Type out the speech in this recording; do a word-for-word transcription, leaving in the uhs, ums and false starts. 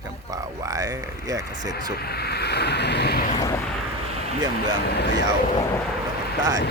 จำป่าหวายแยกเกษตรสุข เลี่ยงเมืองพะเยา ตะวันใต้